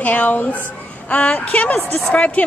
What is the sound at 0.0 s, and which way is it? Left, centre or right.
A woman's voice, left.